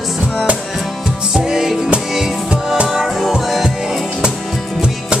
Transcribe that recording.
Take me far away. We